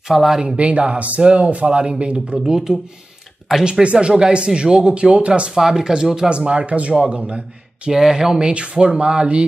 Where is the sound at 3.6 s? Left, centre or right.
Right.